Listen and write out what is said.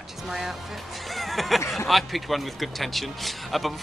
Matches my outfit. I picked one with good tension, but